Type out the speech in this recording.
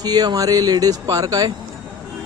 ये हमारे ladies park है।